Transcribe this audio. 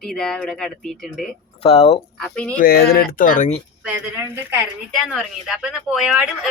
ഇതാ ഇവിടെ കടത്തിയിട്ടുണ്ട്. പാവം. അപ്പൊ ഇനി വേദന എടുത്ത് ഉറങ്ങി. വേദന കൊണ്ട് കരഞ്ഞിട്ടാന്ന് ഉറങ്ങിയത്. അപ്പൊ ഇന്ന് പോയപാട്.